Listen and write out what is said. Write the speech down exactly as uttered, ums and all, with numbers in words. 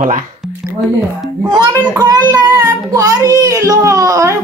होला। मरिन खोला परी लो।